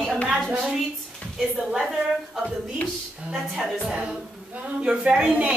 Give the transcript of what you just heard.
Imagined streets is the leather of the leash that tethers them. Your very name.